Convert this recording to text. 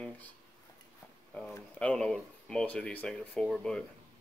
I don't know what most of these things are for, but